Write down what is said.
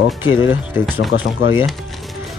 Okey dulu, kita selongkar-selongkar lagi eh.